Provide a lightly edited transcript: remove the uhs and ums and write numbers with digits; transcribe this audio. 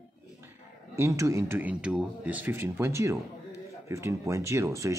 Into this 15.0, 15.0. So it